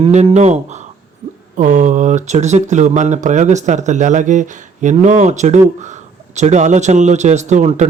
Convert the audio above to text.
ఎన్నెన్నో చెడు శక్తులు మనల్ని ప్రయోగిస్తారు తల్లి. అలాగే ఎన్నో చెడు చెడు ఆలోచనలు చేస్తూ.